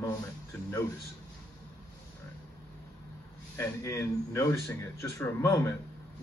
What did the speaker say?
Moment to notice it. Right? And in noticing it just for a moment,